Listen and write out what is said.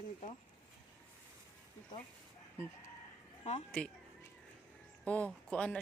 Ito? Ito? Ha? Di. Oh, kuan na.